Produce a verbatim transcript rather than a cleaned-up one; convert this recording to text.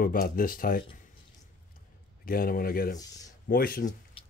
About this tight. Again, I'm gonna get it moistened.